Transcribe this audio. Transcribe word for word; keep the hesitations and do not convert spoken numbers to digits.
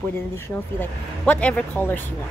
With an additional fee, like whatever colors you want.